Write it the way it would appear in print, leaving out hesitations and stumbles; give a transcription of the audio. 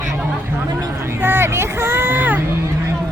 สวัสดีค่ะ